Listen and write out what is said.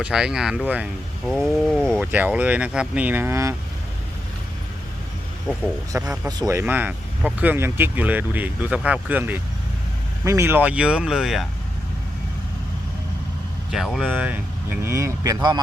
ใช้งานด้วย โอ้แจ๋วเลยนะครับนี่นะฮะ โอ้โห สภาพเขาสวยมาก เพราะเครื่องยังกิ๊กอยู่เลยดูดิ ดูสภาพเครื่องดิ ไม่มีรอยเยิ้มเลยอ่ะ แจ๋วเลย อย่างนี้เปลี่ยนท่อมา